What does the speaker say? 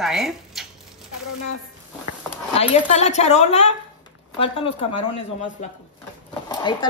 ¿Eh? Cabronas. Ahí está la charola. Faltan los camarones nomás, flaco. Ahí está.